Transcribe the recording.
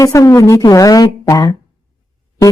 성문이 되어야 했다.